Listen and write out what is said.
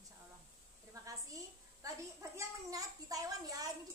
Insya Allah. Terima kasih. Bagi yang minat di Taiwan ya, ini di